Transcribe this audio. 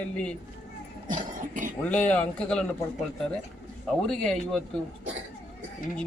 ಒಳ್ಳೆಯ ಅಂಕಗಳನ್ನು ಪಡ್ಕೊಳ್ತಾರೆ. ಅವರಿಗೆ ಇವತ್ತು.